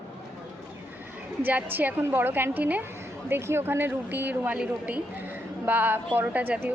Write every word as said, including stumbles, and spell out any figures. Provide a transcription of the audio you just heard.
যাচ্ছি এখন বড় ক্যান্টিনে, দেখি ওখানে রুটি, রুমালি রুটি বা পরোটা জাতীয়।